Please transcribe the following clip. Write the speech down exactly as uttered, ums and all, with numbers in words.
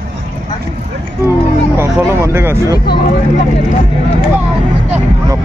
Pangkalo mande gasio.